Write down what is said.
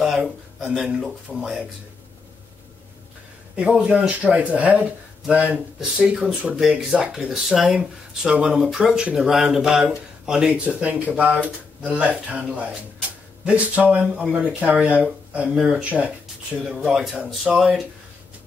And then look for my exit. If I was going straight ahead, then the sequence would be exactly the same. So when I'm approaching the roundabout, I need to think about the left-hand lane. This time I'm going to carry out a mirror check to the right-hand side.